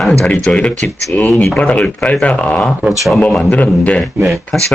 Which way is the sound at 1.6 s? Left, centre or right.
Left.